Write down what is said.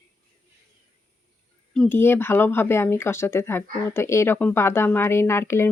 দিয়ে ভালোভাবে আমি কষাতে থাকবো। তো এরকম বাদাম আর এই নারকেলের।